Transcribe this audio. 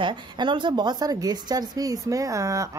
है। And also बहुत सारे गेस्चर्स भी इसमें।